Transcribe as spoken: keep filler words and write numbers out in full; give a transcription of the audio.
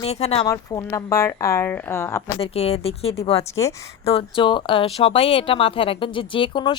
আমি এখানে আমার ফোন নাম্বার আর আপনাদেরকে দেখিয়ে দিব আজকে। তো সবাই এটা মাথায় রাখবেন যে যে কোনো।